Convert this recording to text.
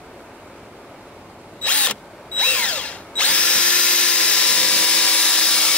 (no speech)